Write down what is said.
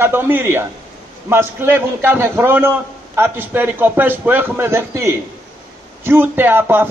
Εκατομμύρια μας κλέβουν κάθε χρόνο από τις περικοπές που έχουμε δεχτεί. Κι ούτε από